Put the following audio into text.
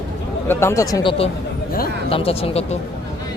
এটার দাম চাচ্ছেন কত? দাম চাচ্ছেন কত?